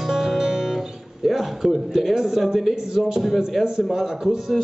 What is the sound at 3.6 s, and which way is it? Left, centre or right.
Speech, centre.